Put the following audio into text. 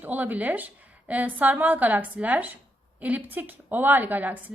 Olabilir. Sarmal galaksiler, eliptik oval galaksiler.